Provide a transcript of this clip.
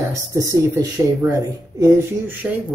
To see if it's shave ready is use shave.